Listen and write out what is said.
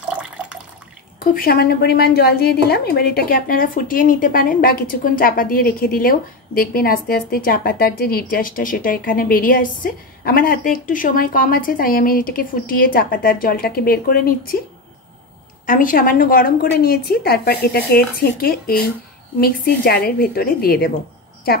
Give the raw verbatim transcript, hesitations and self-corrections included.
খুব সামান্য পরিমাণ জল দিয়ে দিলাম। এবার এটাকে আপনারা ফুটিয়ে নিতে পারেন বা কিছুক্ষণ চাপা দিয়ে রেখে দিলেও দেখবেন আস্তে আস্তে চা পাতার যে নির্যাসটা সেটা এখানে বেরিয়ে আসছে। আমার হাতে একটু সময় কম আছে, তাই আমি এটাকে ফুটিয়ে চা পাতার জলটাকে বের করে নিচ্ছি। আমি সামান্য গরম করে নিয়েছি, তারপর এটাকে ছেঁকে এই মিক্সির জারের ভেতরে দিয়ে দেব। চা।